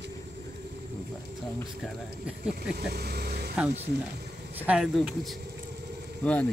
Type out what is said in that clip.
थोड़ा मुस्कुराए। हम सुना, शायद वो कुछ हुआ नहीं।